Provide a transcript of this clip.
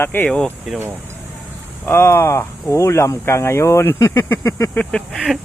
Laki, oh. Sino mo? Ah, ulam ka ngayon.